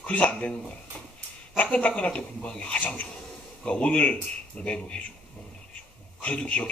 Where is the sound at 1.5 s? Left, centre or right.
Left.